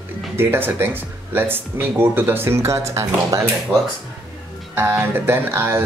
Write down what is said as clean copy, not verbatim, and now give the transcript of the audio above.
Data settings. Let me go to the SIM cards and mobile networks, and then I'll